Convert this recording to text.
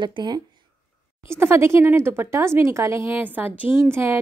लगते हैं। इस दफ़ा देखिए इन्होंने दुपट्टास भी निकाले हैं, साथ जीन्स है,